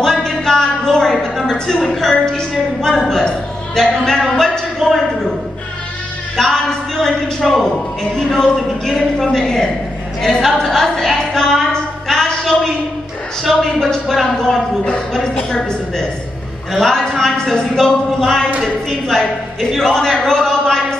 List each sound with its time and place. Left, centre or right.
0.0 s a sound: centre
2.1 s a woman's voice: centre
6.3 s a woman's voice: centre